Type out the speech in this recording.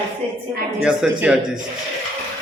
Gas വെച്ച് adjust.